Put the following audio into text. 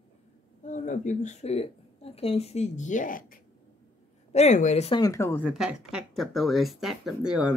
I don't know if you can see it. I can't see jack. But anyway, the same pillows are packed up though. They're stacked up there on.